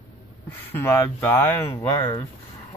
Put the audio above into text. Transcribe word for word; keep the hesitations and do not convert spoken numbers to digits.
My dying words.